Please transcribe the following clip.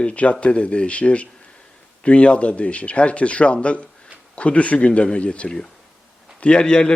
Cadde de değişir, dünya da değişir. Herkes şu anda Kudüs'ü gündeme getiriyor. Diğer yerler.